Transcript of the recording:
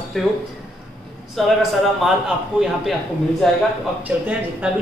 सकते हो, सारा का सारा माल आपको यहाँ पे आपको मिल जाएगा। तो अब चलते हैं, जितना भी।